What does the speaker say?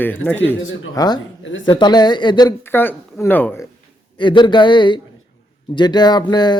নাকি? হ্যাঁ, তো তাহলে এদের গায়ে যেটা আপনি।